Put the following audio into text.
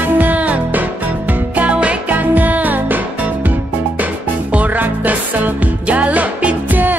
Kangen, gawe kangen, ora kesel jaluk pijet.